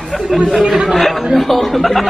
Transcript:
No.